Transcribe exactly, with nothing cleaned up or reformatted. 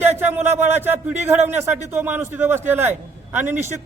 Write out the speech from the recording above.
त्याच्या मुलाबाळाच्या पिढी घडवण्यासाठी तो माणूस तिथं बसलेला आहे आणि निश्चित.